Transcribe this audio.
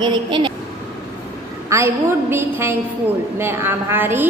देखते हैं। I would be thankful, मैं आभारी।